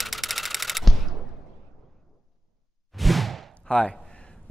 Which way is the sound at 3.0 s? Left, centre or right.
Centre.